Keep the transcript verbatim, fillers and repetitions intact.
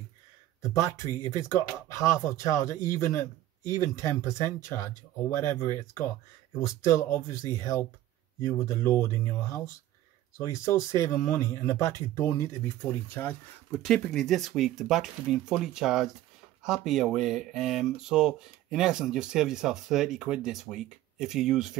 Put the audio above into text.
The battery, if it's got half of charge, even even ten percent charge or whatever it's got, it will still obviously help you with the load in your house. So you're still saving money, and the battery don't need to be fully charged. But typically this week, the battery has been fully charged, happy away. Um, so in essence, you've saved yourself thirty quid this week if you use